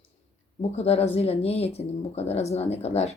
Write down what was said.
Bu kadar azıyla niye yetinim? Bu kadar azına ne kadar